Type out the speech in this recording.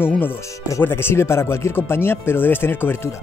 112. Recuerda que sirve para cualquier compañía, pero debes tener cobertura.